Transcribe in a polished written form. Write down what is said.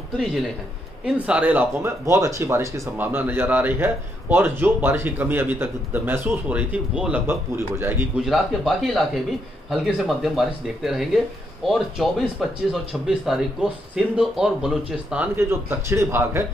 उत्तरी जिले हैं, इन सारे इलाकों में बहुत अच्छी बारिश की संभावना नजर आ रही है और जो बारिश की कमी अभी तक महसूस हो रही थी वो लगभग पूरी हो जाएगी। गुजरात के बाकी इलाके भी हल्के से मध्यम बारिश देखते रहेंगे और 24, 25 और 26 तारीख को सिंध और बलूचिस्तान के जो दक्षिणी भाग है।